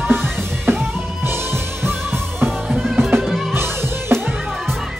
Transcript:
Everybody.